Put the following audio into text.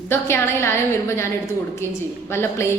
ഇതൊക്കെയാണെങ്കിൽ ആരും വരുമ്പോൾ ഞാൻ എടുത്ത് കൊടുക്കുകയും ചെയ്യും. വല്ല പ്ലെയിൻ.